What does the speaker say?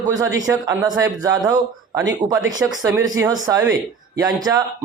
Police अधीक्षक अण्णासाहेब जाधव आणि उपाधीक्षक समीरसिंह साळवे यांच्या.